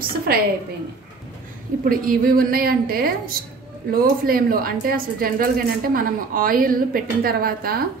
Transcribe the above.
Fry అయిపోయినాయి. ఇప్పుడు ఇవి ఉన్నాయంటే లో ఫ్లేమ్లో, అంటే అసలు జనరల్గా ఏంటంటే మనం ఆయిల్ పెట్టిన తర్వాత